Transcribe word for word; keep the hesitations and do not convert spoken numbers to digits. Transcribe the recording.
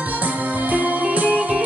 (no speech)